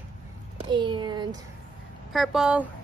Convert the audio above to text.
and purple.